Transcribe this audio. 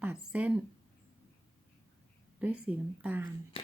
ตัดเส้น ด้วยสีน้ำตาล